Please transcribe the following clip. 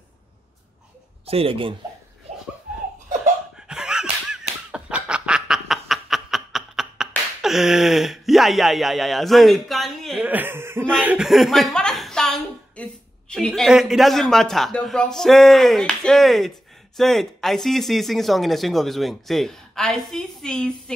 Say it again. Yeah. Say it. I'm a Ghanaian. My mother tongue is Twi. It doesn't matter. Say it, say it, say it. I see C sing song in the swing of his wing. Say it. I see C sing.